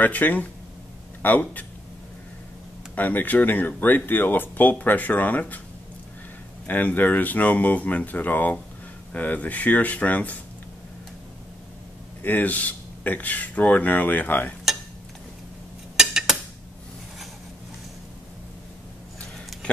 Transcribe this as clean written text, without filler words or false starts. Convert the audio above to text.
Stretching out. I'm exerting a great deal of pull pressure on it, and there is no movement at all. The shear strength is extraordinarily high.